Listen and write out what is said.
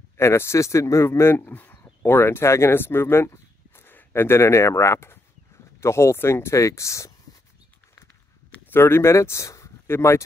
An assistant movement or antagonist movement, and then an AMRAP. The whole thing takes 30 minutes. It might